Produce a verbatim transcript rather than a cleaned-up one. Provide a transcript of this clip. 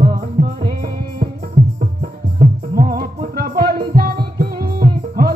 ଅଙ୍ଗରେ। ମୋ ପୁତ୍ର ବଳି ଜାଣିକି।